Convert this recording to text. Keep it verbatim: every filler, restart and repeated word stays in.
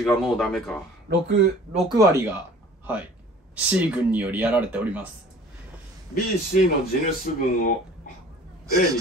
がもうダメか。ろく、ろく割が、はい、C 群によりやられております。 B、C の地主群を A に。